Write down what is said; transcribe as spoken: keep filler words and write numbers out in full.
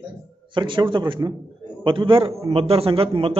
Sir, एक शेवटचा प्रश्न, पदवीधर मतदारसंघात मतदान.